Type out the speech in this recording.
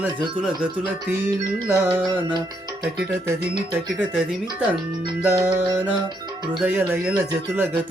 జతుల గతుల తిల్లాన తకిట తదిమి తకిట తదిమి తందాన హృదయలయల జతుల గతుల.